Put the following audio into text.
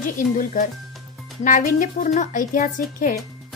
इंदुलकर नाविन्यपूर्ण ऐतिहासिक खेळ.